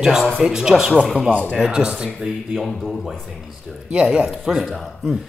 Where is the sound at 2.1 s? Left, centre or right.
Centre.